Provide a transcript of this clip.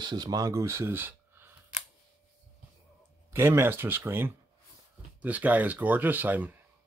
This is Mongoose's Game Master screen. This guy is gorgeous. I'm